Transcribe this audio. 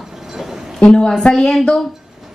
Y nos van saliendo.